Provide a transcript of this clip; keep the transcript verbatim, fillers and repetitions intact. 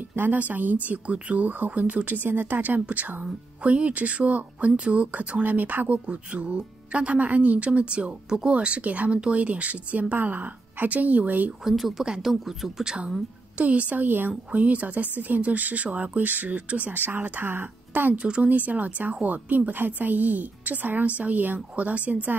难道想引起古族和魂族之间的大战不成？魂玉直说，魂族可从来没怕过古族，让他们安宁这么久，不过是给他们多一点时间罢了。还真以为魂族不敢动古族不成？对于萧炎，魂玉早在四天尊失手而归时就想杀了他，但族中那些老家伙并不太在意，这才让萧炎活到现在。